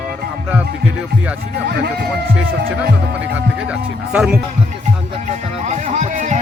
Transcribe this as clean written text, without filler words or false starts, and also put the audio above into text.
আর আমরা বিকেলে অবধি আছি, আমরা যতক্ষণ শেষ হচ্ছে না ততক্ষণ এখান থেকে যাচ্ছি না। স্যার, আজকে স্নানযাত্রা তারা দর্শন করছে।